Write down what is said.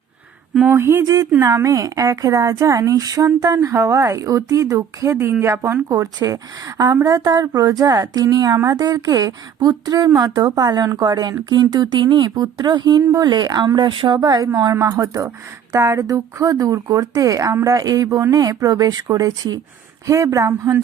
মহিজিৎ নামে এক রাজা নিঃসন্তান হওয়ায় অতি দুঃখে দিনযাপন করছে। আমরা তার প্রজা, তিনি আমাদেরকে পুত্রের মতো পালন করেন, কিন্তু তিনি পুত্রহীন বলে আমরা সবাই মর্মাহত। তার দুঃখ দূর করতে আমরা এই বনে প্রবেশ করেছি। হে ব্রাহ্মণ।